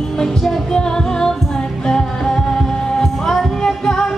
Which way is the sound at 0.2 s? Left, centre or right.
Centre.